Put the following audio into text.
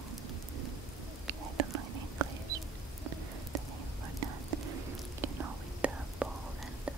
I don't know in English the name for that. You know, with the ball and the